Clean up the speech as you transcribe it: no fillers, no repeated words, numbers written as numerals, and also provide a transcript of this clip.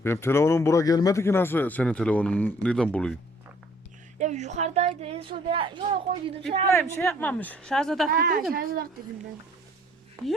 Benim telefonum bura gelmedi ki, nasıl senin telefonun nereden bulayım? Ya yukarıdaydı en son ben şöyle koyduydum. Sen İbrahim şey yapmamış. Şarja taktı dedim. Ha, şarjı tak dedim ben.